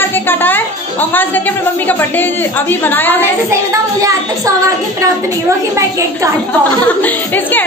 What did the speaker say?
Cake काटा है और खास करके अपनी मम्मी का बर्थडे अभी मनाया है। वैसे सही बताऊं, मुझे आज तक सौभाग्य प्राप्त नहीं हुआ कि मैं केक काट पाऊँ। इसके।